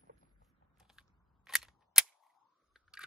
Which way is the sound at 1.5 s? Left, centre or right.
Centre.